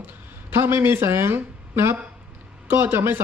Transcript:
ถ้าไม่มีแสงนะครับ ก็จะไม่ส